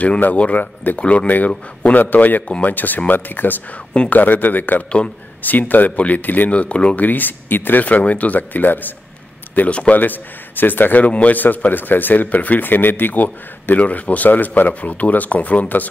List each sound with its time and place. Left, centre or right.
0.2 s speech: left
1.5 s speech: left
2.0 s speech: left
7.0 s speech: left
9.7 s speech: left
9.9 s speech: left